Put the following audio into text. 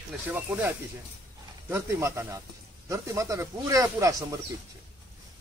અને સેવા કોને આપી છે? ધરતી માતાને આપી છે. ધરતી માતાને પૂરેપૂરા સમર્પિત છે.